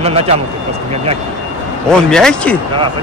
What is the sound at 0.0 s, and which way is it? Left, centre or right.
Speech, centre.